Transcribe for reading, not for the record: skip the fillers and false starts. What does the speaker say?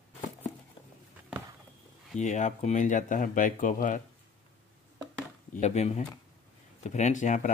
ये आपको मिल जाता है बैक कवर डब्बे में है। तो फ्रेंड्स यहाँ पर।